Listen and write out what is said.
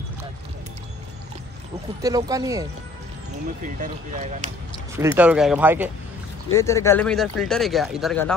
वो कुत्ते लोग का नहीं है। मुंह में फिल्टर होके जाएगा ना। फिल्टर हो गया भाई के। ये तेरे गले में इधर फिल्टर है क्या? इधर गला।